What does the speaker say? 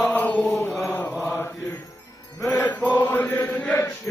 Удавати.